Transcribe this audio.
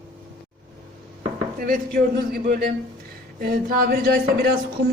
Evet, gördüğünüz gibi böyle tabiri caizse biraz kum.